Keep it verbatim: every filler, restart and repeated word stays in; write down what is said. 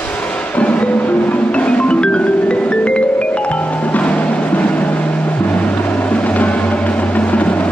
(no speech)